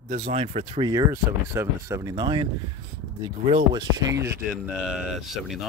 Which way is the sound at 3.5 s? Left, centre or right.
Centre.